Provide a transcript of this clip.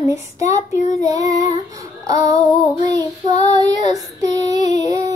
Me stop you there. Oh, before you speak.